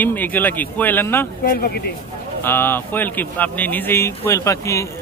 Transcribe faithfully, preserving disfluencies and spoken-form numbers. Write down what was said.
এগুলা কি কোয়েলের না? কোয়েল পাখি। কোয়েল কি আপনি নিজেই কোয়েল পাখি?